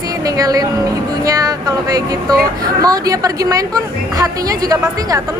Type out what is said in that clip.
Sih ninggalin ibunya kalau kayak gitu. Mau dia pergi main pun hatinya juga pasti nggak tenang.